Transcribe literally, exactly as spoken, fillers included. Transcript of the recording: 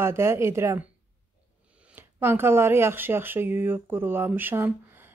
Edirəm. Bankaları yaxşı-yaxşı yuyub qurulamışam.